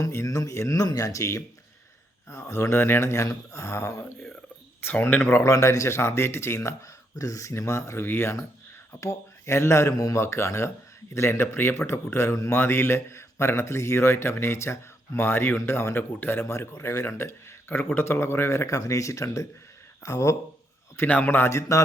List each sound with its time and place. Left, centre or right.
0.0 s a man's voice: left
0.3 s speech: left
2.5 s a man's voice: left
4.9 s speech: left
5.4 s a man's voice: left
7.2 s speech: left
8.0 s a man's voice: left
16.5 s a man's voice: left
21.1 s speech: centre
21.3 s a man's voice: left